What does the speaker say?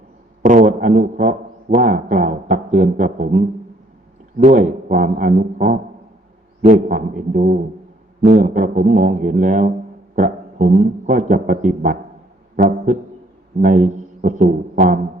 โปรดอนุเคราะห์ว่ากล่าวตักเตือนกระผม ด้วยความอนุเคราะห์ ด้วยความเอ็นดู เมื่อกระผมมองเห็นแล้ว กระผมก็จะปฏิบัติประพฤติในสู่ความ